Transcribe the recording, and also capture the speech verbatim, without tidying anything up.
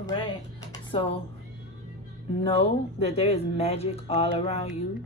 All right, so know that there is magic all around you.